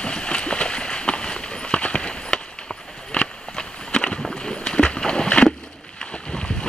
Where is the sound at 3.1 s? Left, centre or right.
Left.